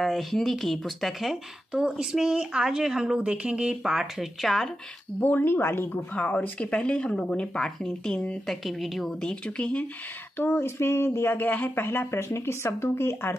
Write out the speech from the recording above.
हिंदी की पुस्तक है। तो इसमें आज हम लोग देखेंगे पाठ 4 बोलने वाली गुफा, और इसके पहले हम लोगों ने पाठ 3 तक के वीडियो देख चुके हैं। तो इसमें दिया गया है पहला प्रश्न कि शब्दों के अर्थ।